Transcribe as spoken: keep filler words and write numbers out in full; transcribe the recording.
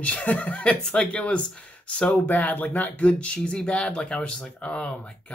It's like it was so bad, like not good cheesy bad. Like I was just like, oh my